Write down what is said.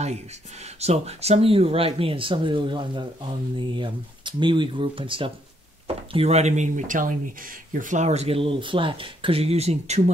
Values. So some of you write me, and some of you on the MeWe group and stuff, you're writing me and telling me your flowers get a little flat because you're using too much.